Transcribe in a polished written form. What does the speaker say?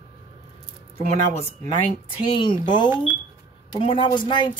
From when I was 19, boo. From when I was 19.